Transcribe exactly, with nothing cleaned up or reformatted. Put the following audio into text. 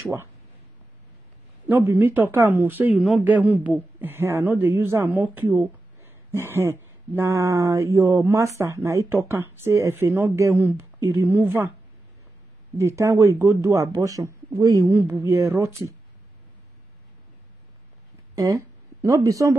No be me talk am o, say you no get womb. I no dey use am mock you o. Na your master na he talk am say Efe no get womb, he remove am. The time wey he go do abortion, wey he womb were rotty. Eh? No be somebody.